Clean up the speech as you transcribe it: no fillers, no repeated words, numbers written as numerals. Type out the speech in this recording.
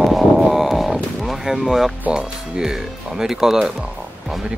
この辺もやっぱすげえアメリカだよな。アメリ